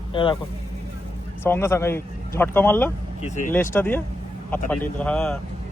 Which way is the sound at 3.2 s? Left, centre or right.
Left.